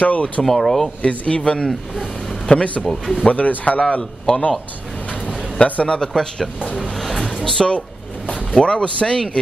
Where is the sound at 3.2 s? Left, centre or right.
Left.